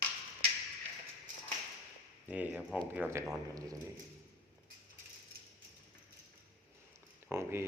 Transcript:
นี่ครับห้องที่เราจะนอนกันอยู่ตรงนี้ ห้องที่